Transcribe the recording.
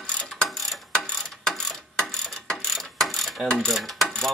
And